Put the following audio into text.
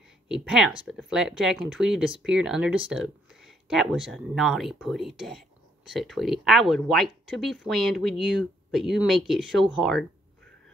He pounced, but the Flapjack and Tweety disappeared under the stove. "That was a naughty putty, that," said Tweety. "I would like to be friend with you, but you make it so hard."